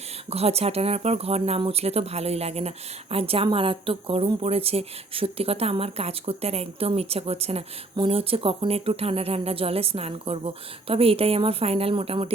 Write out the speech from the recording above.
ঘর ঝাঁটানোর পর ঘর না মুছলে তো ভালোই লাগে না। আর যা মারাত্মক গরম পড়েছে, সত্যি কথা আমার কাজ করতে আর একদম ইচ্ছা করছে না। মনে হচ্ছে কখন একটু ঠান্ডা ঠান্ডা জলে স্নান করব। তবে এটাই আমার ফাইনাল মোটামুটি।